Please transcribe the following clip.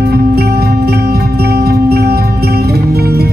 (no speech)